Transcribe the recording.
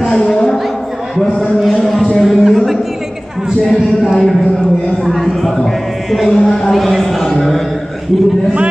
Tayo, Boss Manuel, Ma'am Cheryl, Ma'am Cheryl tayo, Boss Manuel, sa pa to. So, kailangan tayo ng Father. I-bless.